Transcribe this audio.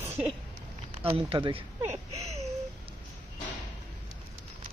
আর মুখটা দেখে।